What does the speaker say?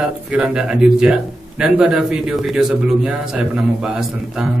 Firanda Andirja. Dan pada video-video sebelumnya saya pernah membahas tentang